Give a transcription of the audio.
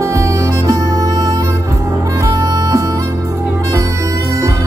(no speech)